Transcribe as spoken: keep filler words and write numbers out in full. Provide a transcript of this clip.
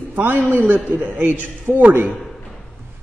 Finally lifted at age forty.